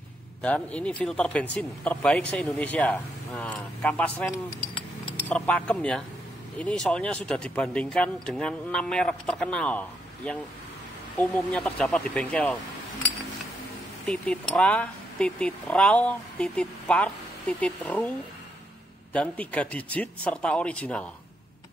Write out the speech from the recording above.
Dan ini filter bensin terbaik se-Indonesia. Nah, kampas rem terpakem ya. Ini soalnya sudah dibandingkan dengan 6 merek terkenal yang umumnya terdapat di bengkel. Titit Ra, titit Ral, titit Part, titit Ru, dan 3 digit serta original.